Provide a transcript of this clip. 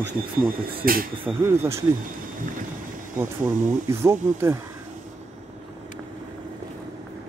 Смотрит, все ли пассажиры зашли. Платформа изогнутая.